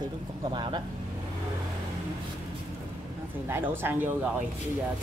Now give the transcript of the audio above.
Thì đúng con cò bào đó. Thì nãy đổ xăng vô rồi, bây giờ.